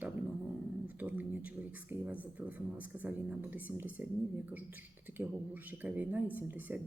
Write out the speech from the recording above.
Масштабного вторгнення чоловік з Києва зателефонував, сказав, війна буде 70 днів. Я кажу, що ти таке говориш, яка війна і 70